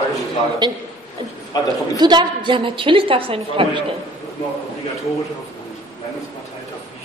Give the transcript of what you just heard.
Du darfst, ja, natürlich darfst du eine Frage stellen. Immer obligatorisch auf dem Landesparteitag.